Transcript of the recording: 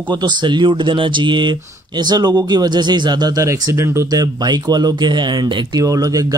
को तो सैल्यूट देना चाहिए। ऐसे लोगों की वजह से ही ज़्यादातर एक्सीडेंट होते हैं, बाइक वालों के हैं एंड एक्टिवा वालों के।